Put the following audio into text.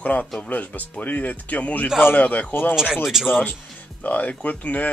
Охраната влезеш без пари, е такива, може и 2 лева да е хода, ама що да ги даваш? Да, което не е.